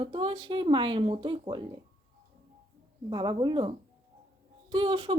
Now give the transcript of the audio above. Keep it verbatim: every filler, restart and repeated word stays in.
তো সেই মায়ের মতোই করলে। বাবা বলল, তুই ওসব।